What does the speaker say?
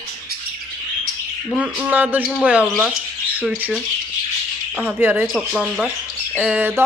Bunlar da jumbo yavrular. Şu üçü. Aha, bir araya toplandılar. Daha